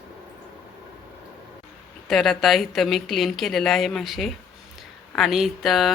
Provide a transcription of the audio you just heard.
तर आता इथं मी क्लीन केलेलं आहे मासे आणि इथं.